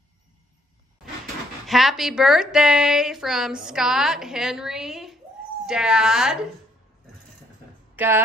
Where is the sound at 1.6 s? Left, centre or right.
Centre.